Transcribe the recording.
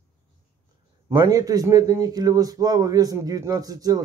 Монету из медно-никелевого сплава весом 19,